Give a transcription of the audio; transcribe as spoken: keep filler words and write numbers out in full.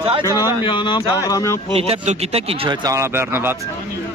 Գնան միանան Բաղրամյան փողոց։ Ի դեպ, դուք գիտեք ինչու է ծանրաբեռնված։